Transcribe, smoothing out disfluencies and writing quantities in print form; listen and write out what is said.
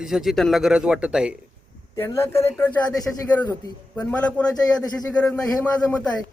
आदेशाची त्यांना गरज वाटत आहे. त्यांना कलेक्टरच्या आदेशाची गरज होती, पण मला कोणाच्याही आदेशाची गरज नाही, हे माझं मत आहे.